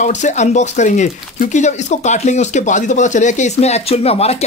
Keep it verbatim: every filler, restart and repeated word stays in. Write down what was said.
से अनबॉक्स करेंगे, क्योंकि जब इसको काट लेंगे उसके बाद ही तो पता चलेगा कि इसमें एक्चुअल में हमारा क्या।